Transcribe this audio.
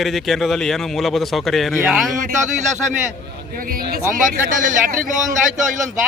ಖರೀದಿ ಕೇಂದ್ರದಲ್ಲಿ ಏನು ಮೂಲಭೂತ ಸೌಕರ್ಯ ಏನು ಇಲ್ಲ? ಎಂತದು ಇಲ್ಲ ಸ್ವಾಮಿ. 9 ಗಂಟೆಯಲ್ಲಿ ಲ್ಯಾಟ್ರಿಗೆ ಹೋಗಂಗಾಯ್ತು. ಇಲ್ಲೊಂದು.